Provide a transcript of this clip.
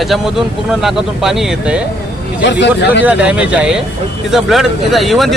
त्याच्यामधून पूर्ण नाकातून पाणी येत आहे. तिच्या लिव्हर सुद्धा तिचा डॅमेज आहे. तिचं ब्लड तिचा इव्हन.